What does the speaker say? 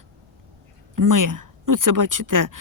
Ми, ну це бачите,